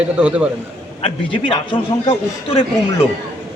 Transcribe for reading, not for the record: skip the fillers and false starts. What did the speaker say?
এটা তো হতে পারে না। আর বিজেপির আসন সংখ্যা উত্তরে কমলো।